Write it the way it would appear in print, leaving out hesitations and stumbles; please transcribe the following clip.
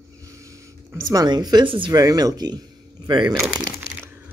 I'm smelling. First, it's very milky. Very milky.